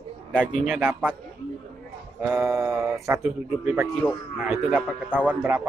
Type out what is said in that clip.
Dagingnya dapat 175 kilo. Nah, itu dapat ketahuan berapa.